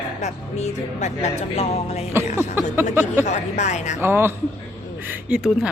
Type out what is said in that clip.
แบบมีแบบจำลองอะไรอย่างเงี้ยค่ะเหมือนเมื่อกี้ที่เขาอธิบายนะ อ๋อ อีตูนถาม